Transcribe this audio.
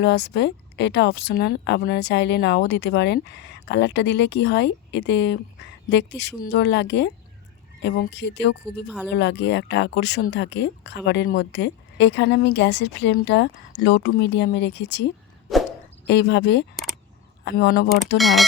আসবে। এটা অপশনাল, আপনারা চাইলে নাও দিতে পারেন। কালারটা দিলে কি হয়, এতে দেখতে সুন্দর লাগে এবং খেতেও খুবই ভালো লাগে, একটা আকর্ষণ থাকে খাবারের মধ্যে। এখানে আমি গ্যাসের ফ্লেমটা লো টু মিডিয়ামে রেখেছি। এইভাবে আমি অনবরত নাড়া।